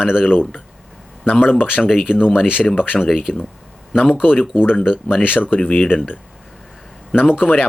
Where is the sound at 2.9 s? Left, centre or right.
Centre.